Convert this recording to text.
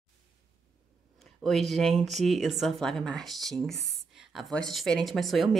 Oi, gente, eu sou a Flávia Martins. A voz é diferente, mas sou eu mesma.